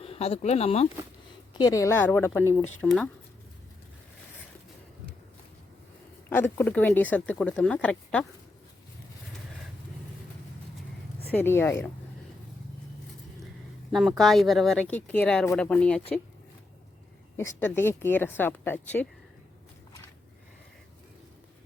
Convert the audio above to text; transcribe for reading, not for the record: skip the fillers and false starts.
அதுக்குள்ளே நம்ம கீரையெல்லாம் அறுவடை பண்ணி முடிச்சிட்டோம்னா, அதுக்கு கொடுக்க வேண்டிய சத்து கொடுத்தோம்னா கரெக்டாக சரியாயிரும். நம்ம காய் வர வரைக்கும் கீரை அறுவடை பண்ணியாச்சு. இஷ்டத்துக்கு கீரை சாப்பிட்டாச்சு.